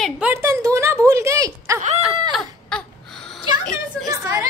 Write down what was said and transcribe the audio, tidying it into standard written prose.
बर्तन धोना भूल गई। क्या मैंने सुना?